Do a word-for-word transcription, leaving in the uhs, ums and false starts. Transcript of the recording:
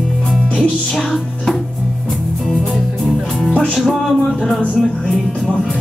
Трещат по швам от разных ритмов.